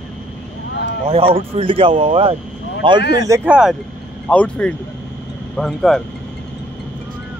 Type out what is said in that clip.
भाई आउटफील्ड क्या हुआ हुआ है आज? आउटफील्ड देखा आज? आउटफील्ड भयंकर।